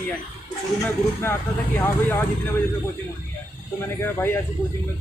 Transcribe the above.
है। शुरू में ग्रुप में आता था कि हाँ भाई आज इतने बजे से कोचिंग होनी है, तो मैंने कहा भाई ऐसी कोचिंग में।